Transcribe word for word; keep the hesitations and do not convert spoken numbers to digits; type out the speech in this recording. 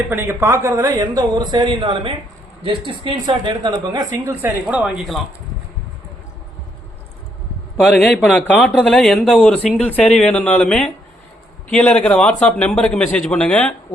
இப்போ நீங்கள் பார்க்குறதுல எந்த ஒரு சேரீனாலுமே ஜஸ்ட் ஸ்க்ரீன்ஷாட் எடுத்து அனுப்புங்க. சிங்கிள் சேரீ கூட வாங்கிக்கலாம். பாருங்க, இப்போ நான் காட்டுறதுல எந்த ஒரு சிங்கிள் சேரீ வேணும்னாலுமே கீழே இருக்கிற வாட்ஸ்அப் நம்பருக்கு மெசேஜ் பண்ணுங்க.